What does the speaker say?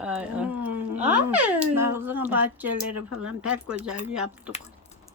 Ay, ay. Baksana bahçeleri falan pek güzel yaptık.